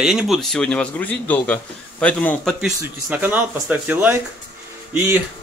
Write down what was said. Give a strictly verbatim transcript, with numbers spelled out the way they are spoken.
Я не буду сегодня вас грузить долго, поэтому подписывайтесь на канал, поставьте лайк и...